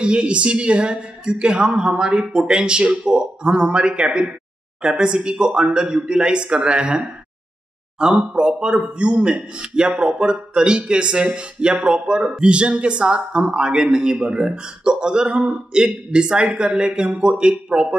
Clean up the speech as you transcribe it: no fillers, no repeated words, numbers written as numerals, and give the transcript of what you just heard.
ये इसीलिए है क्योंकि हम हमारी पोटेंशियल को, हम हमारी कैपेसिटी को अंडर यूटिलाइज कर रहे हैं। हम प्रॉपर व्यू में या प्रॉपर तरीके से या प्रॉपर विजन के साथ हम आगे नहीं बढ़ रहे हैं। तो अगर हम एक डिसाइड कर ले कि हमको एक प्रॉपर